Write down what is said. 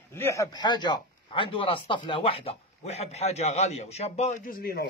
اللي يحب حاجة عنده راس طفله واحدة ويحب حاجة غالية وشابه يجوز لينا.